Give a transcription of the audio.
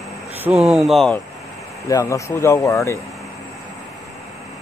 输送到两个输胶管里。